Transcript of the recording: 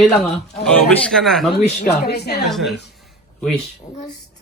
Lang ah. Oh, wish ka na. Mag-wish ka. Wish ka na, wish. Wish. Gusto.